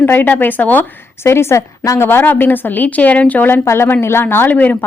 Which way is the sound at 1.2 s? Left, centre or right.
Left.